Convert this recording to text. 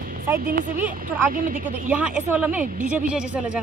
Side देने से भी थोड़ा आगे में दिक्कत है। यहाँ ऐसा वाला में भीजा भीजा जैसा वाला जगह।